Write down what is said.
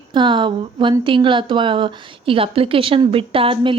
ಒಂದು ತಿಂಗಳು ಅಥವಾ ಈಗ ಅಪ್ಲಿಕೇಶನ್ ಬಿಟ್ಟಾದಮೇಲೆ.